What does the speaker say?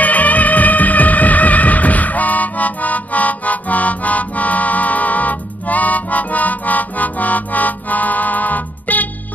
(no speech)